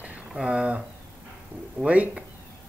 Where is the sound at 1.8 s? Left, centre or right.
Right.